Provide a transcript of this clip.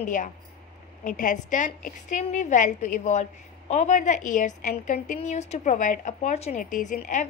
India. It has done extremely well to evolve over the years and continues to provide opportunities in